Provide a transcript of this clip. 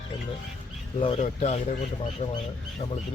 എന്ന് ഉള്ള ഒരൊറ്റ ആഗ്രഹം കൊണ്ട് മാത്രമാണ് നമ്മളിതിൽ.